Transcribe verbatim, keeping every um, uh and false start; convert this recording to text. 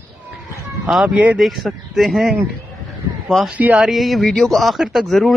आप ये देख सकते हैं वापसी आ रही है। ये वीडियो को आखिर तक ज़रूर।